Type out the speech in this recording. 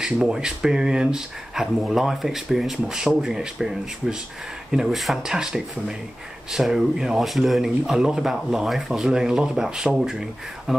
More experience, had more life experience, more soldiering experience was fantastic for me. So, I was learning a lot about life, I was learning a lot about soldiering, and